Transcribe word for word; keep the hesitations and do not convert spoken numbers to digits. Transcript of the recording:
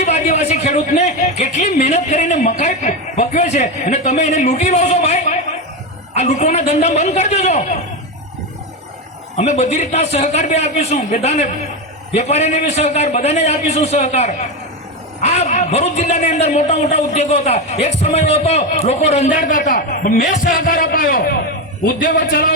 આદિવાસી ખેડૂતને કેટલી મહેનત કરીને મકાઈ પકવે છે અને તમે એને લૂંટી લો છો ભાઈ. આ લૂંટવાના ધંધા બંધ કરી દેજો. અમે બધી રીતના સહકાર બી આપીશું બધાને, વેપારીને બી સહકાર, બધાને જ આપીશું સહકાર. આ ભરૂચ જિલ્લાની અંદર મોટા મોટા ઉદ્યોગો હતા. એક સમય હતો, લોકો રંજાડતા હતા, પણ મેં સહકાર અપાયો, ઉદ્યોગો ચલાવ.